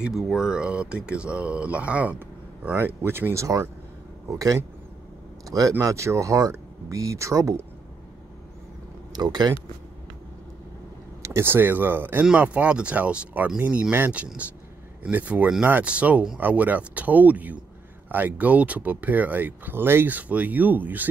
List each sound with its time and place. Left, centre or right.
0.0 s speech: centre; by 3.0 s right
3.0 s speech: right
4.3 s speech: right
9.1 s speech: right
11.2 s speech: right